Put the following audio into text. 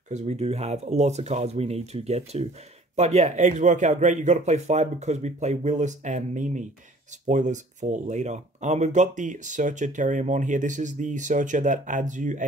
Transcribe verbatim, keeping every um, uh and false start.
Because we do have lots of cards we need to get to. But yeah, eggs work out great. You've got to play five because we play Willis and Mimi. Spoilers for later. Um, we've got the Searcher Terriermon here. This is the Searcher that adds you a